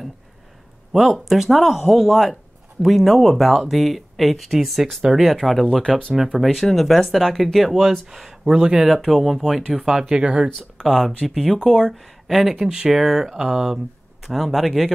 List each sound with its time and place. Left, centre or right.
1.2 s speech: centre
5.8 s speech: left
6.2 s speech: centre
8.1 s speech: centre
8.8 s speech: centre
9.4 s speech: centre
10.2 s speech: right
10.8 s speech: centre
11.5 s speech: centre
12.5 s speech: right
12.9 s speech: centre
14.2 s speech: centre